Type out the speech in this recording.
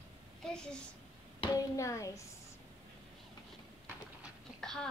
This is very nice. The car.